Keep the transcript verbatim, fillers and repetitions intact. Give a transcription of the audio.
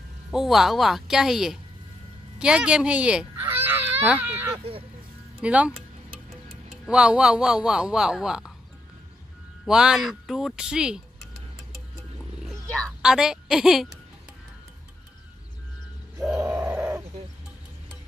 ओ वाह वाह, क्या है ये? क्या गेम है ये? हाँ नीलम, वाह वाह वाह वाह वाह वाह, one two three. अरे।